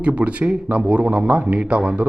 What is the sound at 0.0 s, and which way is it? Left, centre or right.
Speech, right.